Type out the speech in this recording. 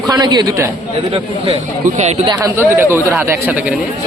ওখানে কি দুটা? এ দুটো কুখে। কুখে একটু দেখান তো দুটা কবুতর হাতে একসাথে করে নিয়ে।